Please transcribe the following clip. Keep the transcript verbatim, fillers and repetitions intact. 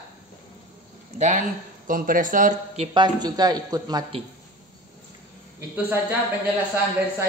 Dan kompresor kipas juga ikut mati. Itu saja penjelasan dari saya.